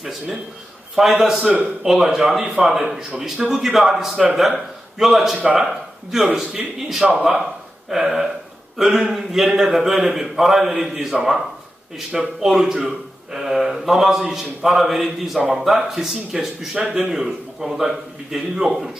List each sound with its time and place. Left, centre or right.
0.9 s a man's voice: centre
12.1 s speech: centre
12.4 s speech: centre